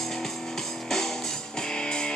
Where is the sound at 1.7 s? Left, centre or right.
Centre.